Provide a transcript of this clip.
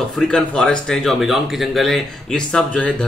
African forest हैं, जो Amazon के जंगल हैं, ये सब जो है।